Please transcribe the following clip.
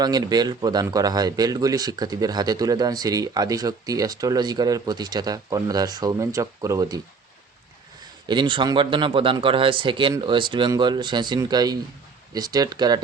রঙের বেল্ট প্রদান করা হয়। বেল্টগুলি শিক্ষার্থীদের হাতে তুলে দেন শ্রী আদিশক্তি অ্যাস্ট্রোলজিক্যালের প্রতিষ্ঠাতা কর্ণধার সৌমেন চক্রবর্তী। এদিন সংবর্ধনা প্রদান করা হয় second West Bengal Senshinkai state karate.